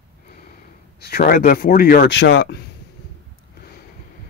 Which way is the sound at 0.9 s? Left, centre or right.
Left.